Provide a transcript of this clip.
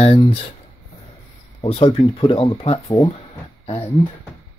And I was hoping to put it on the platform, and